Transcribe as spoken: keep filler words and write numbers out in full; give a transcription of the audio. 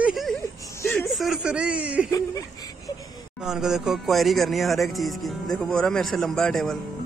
सुरसुरी। को देखो क्वायरी करनी है हर एक चीज की। देखो बोल रहा मेरे से लंबा है टेबल।